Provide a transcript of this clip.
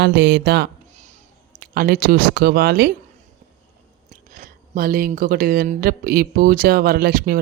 లేదా అని చూసుకోవాలి. మళ్ళీ ఇంకొకటి ఏంటంటే ఈ పూజ వరలక్ష్మి.